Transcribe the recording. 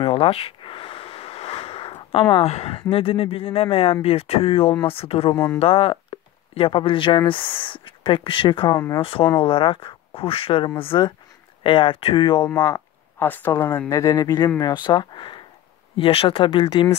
Ama nedeni bilinemeyen bir tüy yolması durumunda yapabileceğimiz pek bir şey kalmıyor. Son olarak kuşlarımızı eğer tüy yolma hastalığının nedeni bilinmiyorsa yaşatabildiğimiz